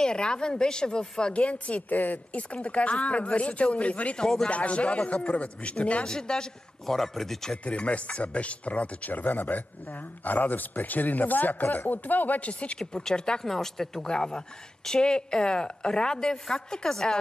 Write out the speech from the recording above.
Равен беше в агенциите. Искам да кажа, в предварителни. Повече даваха превет. Вижте, даже... Хора, преди 4 месеца беше страната червена, бе. Да. А Радев спечели навсякъде. От това обаче всички подчертахме още тогава, че Радев... Как така за